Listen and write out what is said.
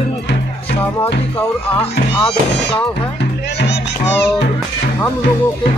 सामाजिक और आदर्श गांव है और हम लोगों के।